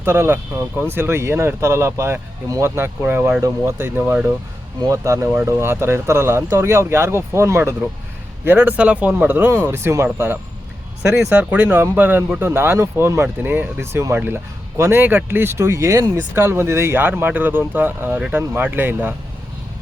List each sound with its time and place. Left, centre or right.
0.0 s speech: right
4.8 s speech: right
8.4 s speech: right
13.2 s speech: right